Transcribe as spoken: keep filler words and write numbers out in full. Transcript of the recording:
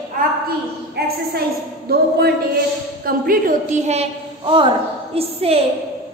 आपकी एक्सरसाइज दो पॉइंट एक कंप्लीट होती है और इससे।